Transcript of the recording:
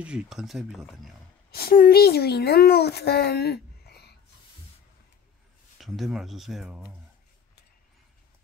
신비주의 컨셉이거든요. 신비주의는 무슨. 존댓말 쓰세요.